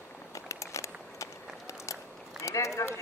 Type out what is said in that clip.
2年女子。